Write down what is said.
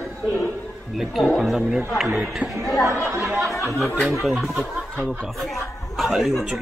लेकिन 15 minute late. अपने train का यहीं तक था तो काफ़ी खाली हो चुकी।